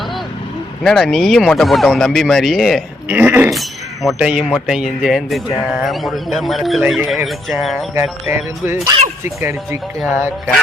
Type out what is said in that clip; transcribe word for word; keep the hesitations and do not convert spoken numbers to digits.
என்னடா நீயும் மொட்டை போட்ட உன் தம்பி மாதிரி? மொட்டையும் மொட்டையும் சேர்ந்துச்சான், முருங்கை மரத்துல ஏறிச்சான், கட்டெரும்பு கடிச்சு கடிச்சு காக்கா.